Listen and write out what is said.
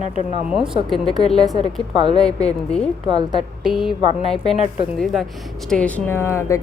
ఉన్నాము. సో కిందకి వెళ్ళేసరికి 12 అయిపోయింది, 12:31 అయిపోయినట్టుంది స్టేషన్ దగ్గర.